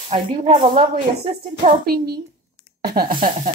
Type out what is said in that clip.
I do have a lovely assistant helping me.